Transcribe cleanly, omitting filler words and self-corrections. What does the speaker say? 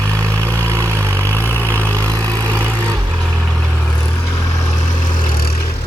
(no speech)